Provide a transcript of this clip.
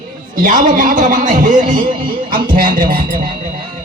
ಯಾವ ಮಂತ್ರವನ್ನ ಹೇಳಿ ಅಂತ ಹೇಳ್ರಿ.